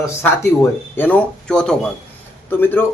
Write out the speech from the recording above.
સાથી હોય એનો ચોથો ભાગ. તો મિત્રો.